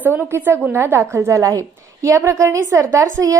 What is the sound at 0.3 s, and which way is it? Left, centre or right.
A woman's voice, right.